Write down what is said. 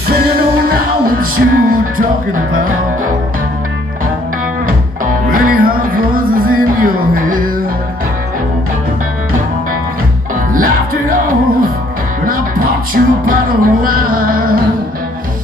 You know now what you were talking about. Any hot voices in your head. Laughed it off and I bought you a bottle of wine.